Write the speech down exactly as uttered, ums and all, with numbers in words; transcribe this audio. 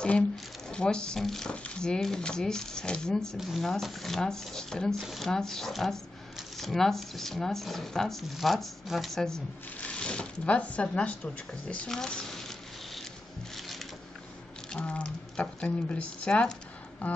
Семь, восемь, девять, десять, одиннадцать, двенадцать, тринадцать, четырнадцать, пятнадцать, шестнадцать, семнадцать, восемнадцать, девятнадцать, двадцать, двадцать один. двадцать одна штучка здесь у нас. А, так вот они блестят.